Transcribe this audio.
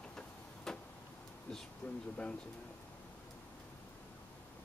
The springs are bouncing out.